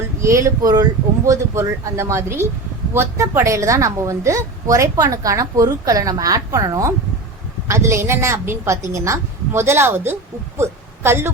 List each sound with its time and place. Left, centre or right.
0.2 s a woman's voice: right
0.6 s a woman's voice: right
1.2 s a woman's voice: right
7.7 s a woman's voice: right
10.6 s a sound: right